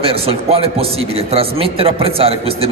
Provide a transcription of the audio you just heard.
Attraverso il quale è possibile trasmettere o apprezzare queste.